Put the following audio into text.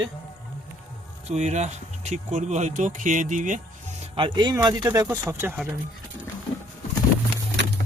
তো এরা ঠিক করবে হয়তো, খেয়ে দিবে। আর এই মাদিটা দেখো সবচেয়ে হারামি।